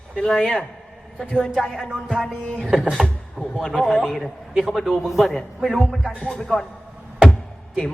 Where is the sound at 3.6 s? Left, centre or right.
Centre.